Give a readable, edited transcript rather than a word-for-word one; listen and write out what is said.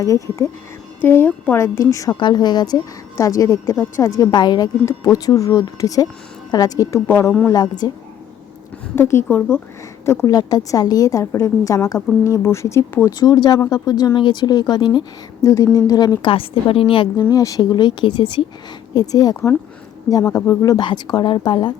লাগে খেতে। তো যাই হোক, পরের দিন সকাল হয়ে গেছে। তো আজকে দেখতে পাচ্ছ আজকে বাইরে কিন্তু প্রচুর রোদ উঠেছে, আর আজকে একটু গরমও লাগছে। তো কী করব, তো কুলারটা চালিয়ে তারপরে জামা কাপড় নিয়ে বসেছি। প্রচুর জামা কাপড় জমে গেছিলো এই কদিনে, 2-3 দিন ধরে আমি কাচতে পারিনি একদমই, আর সেগুলোই কেচেছি। কেচে এখন জামা কাপড়গুলো ভাঁজ করার পালা।